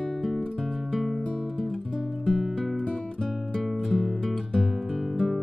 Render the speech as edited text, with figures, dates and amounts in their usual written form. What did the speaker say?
(no speech)